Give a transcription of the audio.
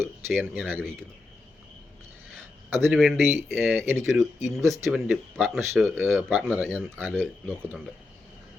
ചെയ്യാൻ ഞാൻ ആഗ്രഹിക്കുന്നു. അതിനു വേണ്ടി എനിക്കൊരു ഇൻവെസ്റ്റ്മെൻറ്റ് പാർട്ട്ണറെ ഞാൻ നോക്കുന്നുണ്ട്.